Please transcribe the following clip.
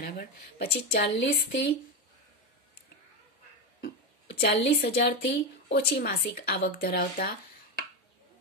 બરાબર? પછી 40,000થી ઓછી માસિક આવક ધરાવતા.